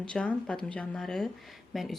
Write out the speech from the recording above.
Badımcanları mən.